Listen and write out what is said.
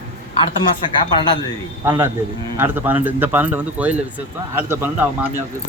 அடுத்த மாசம்க்கா 12ஆம் தேதி. 12ஆம் தேதி. அடுத்த 12, இந்த 12 வந்து கோயிலில் விசேஷம். அடுத்த 12 அவன் மாமியாருக்கு.